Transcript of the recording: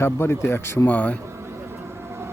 সাপবাড়িতে এক সময়।